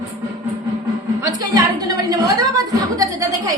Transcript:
আজকে এই যে আরেকজনের বাড়ি নেবো। ওই বাবা ঠাকুর যাচ্ছে, যা দেখাই।